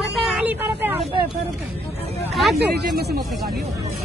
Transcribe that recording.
मेरी जेब में से मत निकालियो।